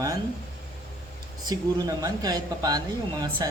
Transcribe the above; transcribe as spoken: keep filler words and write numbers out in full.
Siguro naman kahit papaano yung mga.